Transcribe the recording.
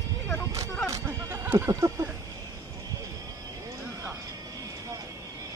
が残っとらん。